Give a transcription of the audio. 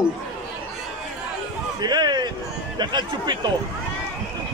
Miguel, deja el chupito.